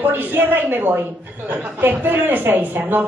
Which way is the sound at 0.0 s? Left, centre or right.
Right.